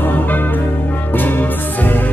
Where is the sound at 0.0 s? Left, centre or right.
Left.